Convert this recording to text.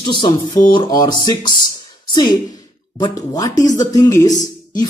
To some 4 or 6. See, but what is the thing is, if